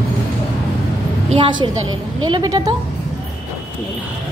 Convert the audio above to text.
यहाँ शिरदा ले लो, ले लो बेटा, तो ले लो।